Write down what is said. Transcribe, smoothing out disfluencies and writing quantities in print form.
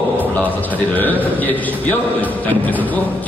올라와서 자리를 함께해 주시고요. 우리 국장님께서도 함께.